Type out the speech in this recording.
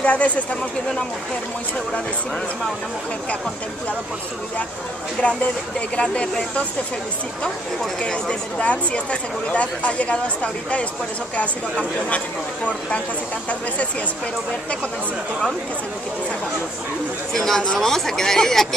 Estamos viendo una mujer muy segura de sí misma, una mujer que ha contemplado por su vida de grandes retos. Te felicito porque de verdad, si esta seguridad ha llegado hasta ahorita es por eso que has sido campeona por tantas y tantas veces, y espero verte con el cinturón que se lo quites a Japón. Sí, no, nos lo vamos a quedar aquí.